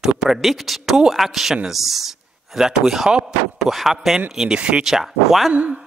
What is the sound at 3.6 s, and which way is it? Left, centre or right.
Speech, centre.